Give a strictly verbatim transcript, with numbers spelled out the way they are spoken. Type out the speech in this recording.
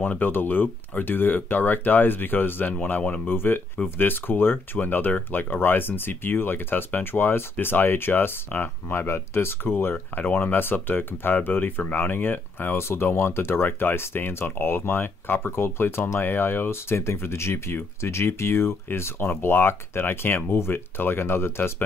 Want to build a loop or do the direct die is because then when I want to move it, move this cooler to another like a Ryzen C P U, like a test bench wise, this I H S, ah, my bad, this cooler, I don't want to mess up the compatibility for mounting it. I also don't want the direct die stains on all of my copper cold plates on my A I Os. Same thing for the G P U. If the G P U is on a block, then I can't move it to like another test bench.